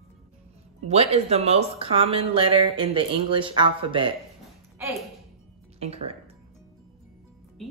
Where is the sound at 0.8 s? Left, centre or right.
Centre.